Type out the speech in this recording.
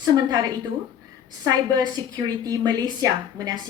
Sementara itu, Cyber Security Malaysia menasihatkan